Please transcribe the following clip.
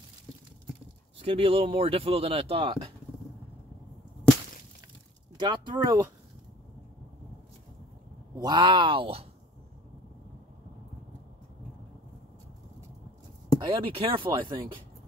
It's going to be a little more difficult than I thought. Got through. Wow. I got to be careful, I think.